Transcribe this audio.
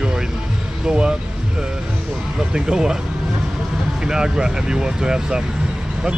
You're in Goa, or not in Goa, in Agra, and you want to have some.